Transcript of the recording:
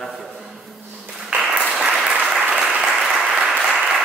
Gracias.